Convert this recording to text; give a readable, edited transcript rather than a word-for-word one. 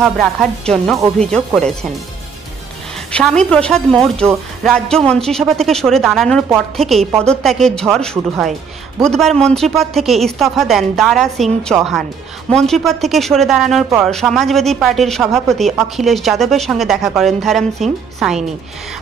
রাখার জন্য অভিযোগ করেছেন। স্বামী প্রসাদ মৌর্য রাজ্য মন্ত্রিসভা থেকে সরে দাঁড়ানোর পর থেকেই পদত্যাগের ঝড় শুরু হয়। বুধবার মন্ত্রীপদ থেকে ইস্তফা দেন দারা সিং চৌহান। মন্ত্রীপদ থেকে সরে দাঁড়ানোর পর সমাজবাদী পার্টির সভাপতি অখিলেশ যাদবের সঙ্গে দেখা করেন ধরম সিং সাইনি।